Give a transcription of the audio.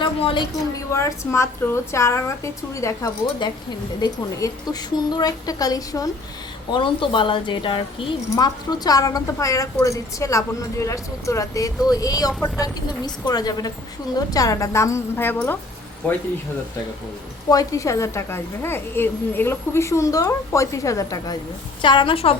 আসসালামু আলাইকুম ভিউয়ার্স, মাত্র 4 আনাতে চুড়ি দেখাবো। দেখুন এত সুন্দর একটা কালেকশন, অনন্ত বালা যেটা আর কি, মাত্র 4 আনাতে ভাইয়ারা করে দিচ্ছে লাবণ্য জুয়েলার্স উত্তরাতে। তো এই অফারটা কিন্তু মিস করা যাবে না, খুব সুন্দর 4 আনা। দাম ভাইয়া বলো? 35,000 টাকা পড়বে। 35,000 টাকা আসবে। হ্যাঁ, এগুলো খুবই সুন্দর, 35,000 টাকা আসবে। 4 আনা সব।